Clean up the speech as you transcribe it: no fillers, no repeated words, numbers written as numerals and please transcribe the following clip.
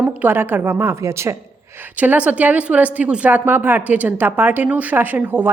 પ્રમુખ દ્વારા કરવામાં આવ્યા છે. છેલ્લા 27 વર્ષથી ગુજરાતમાં ભારતીય જનતા પાર્ટીનું શાસન હોવા.